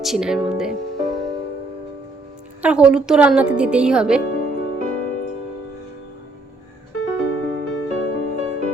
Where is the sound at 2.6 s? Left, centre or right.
Centre.